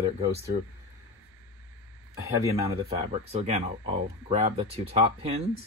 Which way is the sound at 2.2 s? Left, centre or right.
Centre.